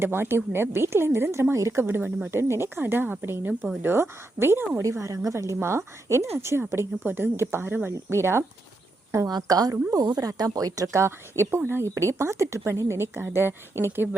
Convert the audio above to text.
இந்த வாட்டி உன்னை வீட்டில் நிரந்தரமாக இருக்க விடுவேன்னு மட்டும் நினைக்காத அப்படின்னு போதும் வீரா ஓடி வராங்க. வள்ளிமா என்னாச்சு அப்படின்னு போதும், இங்கே பாரு வீரா, உன் அக்கா ரொம்ப ஓவராக தான் போயிட்டுருக்கா, எப்போ நான் இப்படி பார்த்துட்டு இருப்பேன்னு நினைக்காத. இன்னைக்கு.